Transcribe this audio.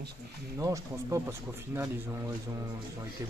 Non, je pense pas, parce qu'au final, ils ont été